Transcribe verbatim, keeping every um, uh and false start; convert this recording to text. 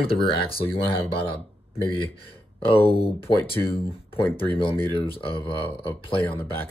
With the rear axle, you wanna have about a maybe oh, point two, point three millimeters of, uh, of play on the back.